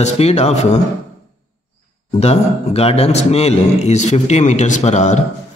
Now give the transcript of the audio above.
The speed of the garden snail is 50 meters per hour.